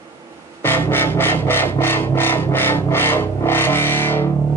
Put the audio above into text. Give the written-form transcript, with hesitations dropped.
(no speech)